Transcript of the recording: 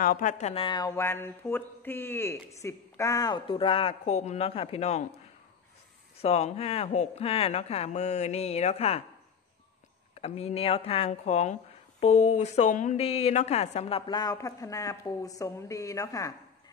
าวพัฒนาวันพุธที่ 19 ตุลาคมเนาะค่ะพี่น้อง 2565 เนาะค่ะ มื้อนี้เนาะค่ะ ก็มีแนวทางของปู่สมดีเนาะค่ะ สำหรับลาวพัฒนาปู่สมดีเนาะค่ะ